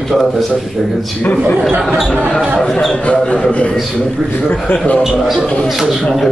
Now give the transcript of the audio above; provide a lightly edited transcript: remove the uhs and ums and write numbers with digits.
Tutta la testa che il giro, fare il contrario per me essere equilibrio, però non ha sua produzione.